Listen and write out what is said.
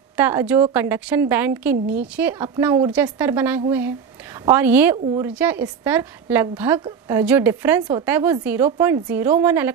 जो conduction band के नीचे अपना ऊर्जा स्तर बनाए हुए हैं और ये ऊर्जा स्तर लगभग जो डिफरेंस होता है वो 0.01।